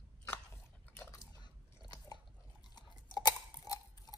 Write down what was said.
(no speech)